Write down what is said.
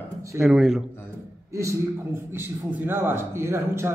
En un hilo. Y si funcionabas y eras mucha.